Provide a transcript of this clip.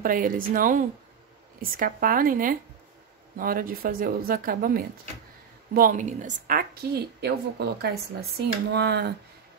Pra eles não escaparem, né? Na hora de fazer os acabamentos. Bom, meninas, aqui eu vou colocar esse lacinho numa...